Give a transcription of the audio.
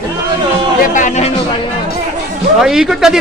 Hindi, paano mo kayo? O, ikot ka dito.